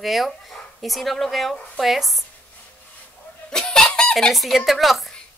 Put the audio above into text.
Y si no blogueo, pues en el siguiente vlog.